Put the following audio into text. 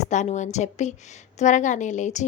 అని చెప్పి త్వరగానే లేచి.